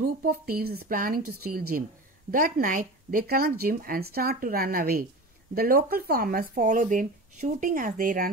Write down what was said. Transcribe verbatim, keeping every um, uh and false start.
Group of thieves is planning to steal Jim. That night, they collect Jim and start to run away. The local farmers follow them, shooting as they run.